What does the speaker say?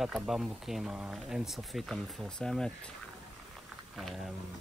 הבמבוקים האינסופית המפורסמת.